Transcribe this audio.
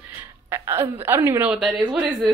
I don't even know what that is. What is this?